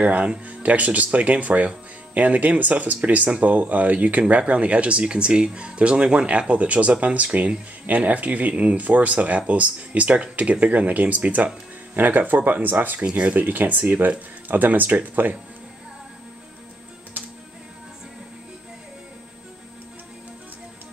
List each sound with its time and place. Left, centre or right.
0.0 s speech: right